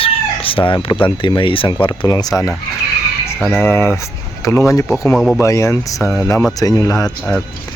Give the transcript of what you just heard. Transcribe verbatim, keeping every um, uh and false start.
Sa importante may isang kwarto lang sana. Sana tulungan niyo po ako, mga kababayan. Salamat sa inyong lahat at.